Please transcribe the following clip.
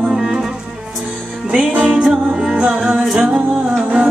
Beni dağlara.